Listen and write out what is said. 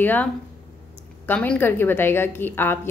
Comment करके बताइएगा कि आप।